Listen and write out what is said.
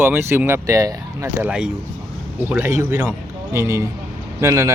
ไม่ซึมครับแต่น่าจะไหลอยู่โอ้โหไหลอยู่พี่น้องนี่นี่นี่นั่นนั่น